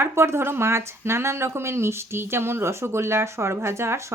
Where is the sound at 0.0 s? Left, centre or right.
Right.